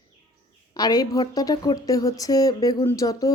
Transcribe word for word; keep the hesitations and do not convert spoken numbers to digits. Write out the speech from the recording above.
আর এই ভর্তাটা করতে হচ্ছে বেগুন যত